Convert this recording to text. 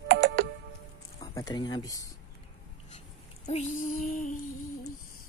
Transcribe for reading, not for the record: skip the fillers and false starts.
Oh, baterainya habis.